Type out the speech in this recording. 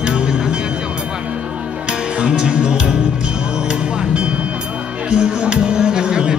从前路头，行到半路。